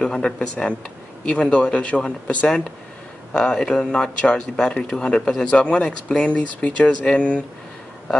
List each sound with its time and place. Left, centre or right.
0.0 s speech: centre